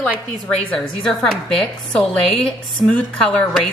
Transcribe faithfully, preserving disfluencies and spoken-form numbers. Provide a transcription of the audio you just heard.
I like these razors. These are from Bic Soleil Smooth Color Razor.